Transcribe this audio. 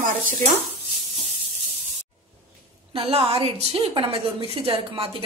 அரைச்சிக்கலாம். நல்லா ஆறிடுச்சு. இப்போ நம்ம இது ஒரு மிக்சி ஜாருக்கு மாற்றிக்கலாம்.